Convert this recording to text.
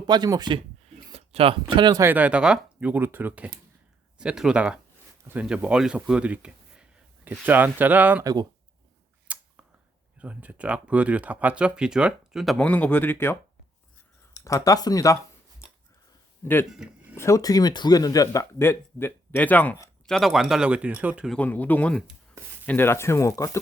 빠짐없이. 자, 천연 사이다에다가 요구르트 이렇게 세트로다가. 그래서 이제 멀리서 보여드릴게. 이렇게 짠 짜잔. 아이고. 그래서 이제 쫙 보여드려. 다 봤죠? 비주얼. 좀 이따 먹는 거 보여드릴게요. 다 땄습니다. 근데 새우튀김이 두 개 있는데 내장 짜다고 안 달라고 했더니 새우튀김, 이건 우동은 내일 아침에 먹을까?